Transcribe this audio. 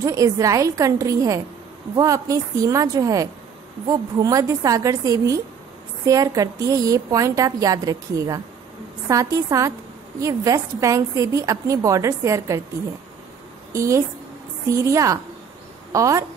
जो Israel country है वह अपनी सीमा जो है वो भूमध्य सागर से भी शेयर करती है, ये पॉइंट आप याद रखिएगा। साथ ही साथ ये वेस्ट बैंक से भी अपनी बॉर्डर शेयर करती है। ये सीरिया और